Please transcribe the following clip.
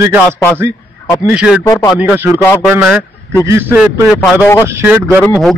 के आसपास ही अपनी शेड पर पानी का छिड़काव करना है, क्योंकि इससे एक तो ये फायदा होगा, शेड गर्म होगी।